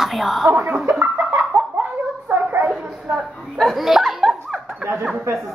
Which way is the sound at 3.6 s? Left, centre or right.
Centre.